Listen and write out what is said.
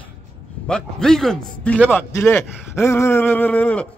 Bak vegans. Dile bak dile.